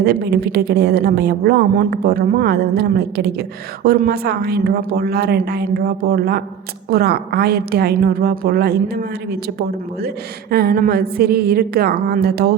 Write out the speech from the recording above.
பெனிஃபிட்டும் கிடையாது. நம்ம எவ்வளோ அமௌண்ட் போடுறோமோ அது வந்து நம்மளுக்கு கிடைக்கும். ஒரு மாதம் 1000 ரூபா போடலாம், 2000 ரூபா போடலாம், ஒரு 1500 ரூபா போடலாம். இந்த மாதிரி வச்சு போடும்போது நம்ம சரி இருக்குது அந்த.